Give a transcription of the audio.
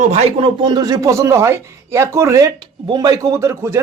ভাই কোনো বন্ধুর যদি পছন্দ হয়, একর রেট বোম্বাই কবুতর খুঁজেন।